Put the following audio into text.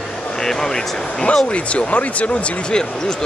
Maurizio. Maurizio Nunzi di Fermo, giusto?